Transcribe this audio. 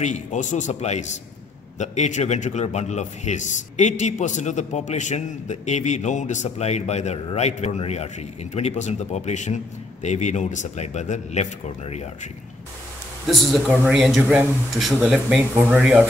Also supplies the atrioventricular bundle of His. 80% of the population, the AV node is supplied by the right coronary artery. In 20% of the population, the AV node is supplied by the left coronary artery. This is a coronary angiogram to show the left main coronary artery.